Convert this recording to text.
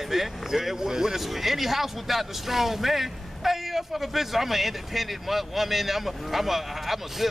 Man. When it's any house without the strong man, hey, you a fucking bitch. I'm an independent woman. I'm a good.